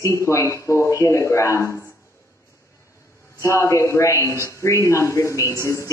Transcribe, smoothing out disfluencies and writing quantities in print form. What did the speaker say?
60.4 kilograms. Target range, 300 meters.